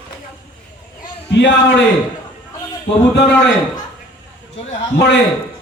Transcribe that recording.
টিয়া ওড়ে, কবুতর ওড়ে, মরে।